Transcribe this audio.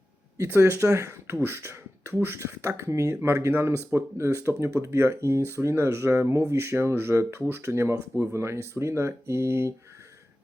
I co jeszcze? Tłuszcz. Tłuszcz w tak marginalnym stopniu podbija insulinę, że mówi się, że tłuszcz nie ma wpływu na insulinę i